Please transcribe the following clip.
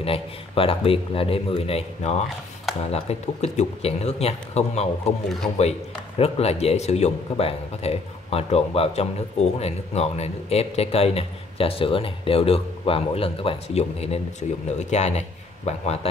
Này. Và đặc biệt là D10 này nó là cái thuốc kích dục dạng nước nha, không màu, không mùi, không vị, rất là dễ sử dụng. Các bạn có thể hòa trộn vào trong nước uống này, nước ngọt này, nước ép trái cây này, trà sữa này đều được. Và mỗi lần các bạn sử dụng thì nên sử dụng nửa chai này, bạn hòa tan.